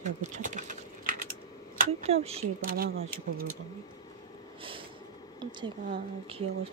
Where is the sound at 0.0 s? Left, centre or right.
Right.